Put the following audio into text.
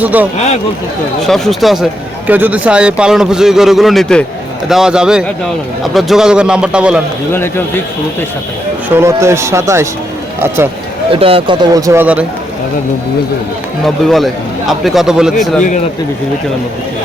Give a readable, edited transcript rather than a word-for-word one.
তো হ্যাঁ, খুব সুস্থ। সব সুস্থ আছে। কেউ যদি চায় এই পালন উপযোগী গরুগুলো নিতে, দেওয়া যাবে? হ্যাঁ, দেওয়া যাবে। আপনার যোগাযোগের নাম্বারটা বলেন। 086 16 23 27। 16 23 27। আচ্ছা, এটা কত বলছে বাজারে? 90। 90 বলে। আপনি কত বলে দিয়েছিলেন? 2,000 বেশি বেচলাম 90।